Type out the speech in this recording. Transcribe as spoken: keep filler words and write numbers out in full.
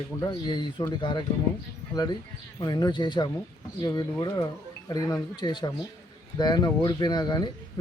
లేకుండా ఈ ఇటువంటి కార్యక్రమం ఆల్రెడీ మనం ఎన్నో చేశాము. ఇక వీళ్ళు కూడా అడిగినందుకు చేశాము. దయాన్న ఓడిపోయినా కానీ.